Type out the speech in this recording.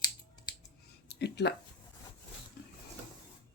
ఇట్లా.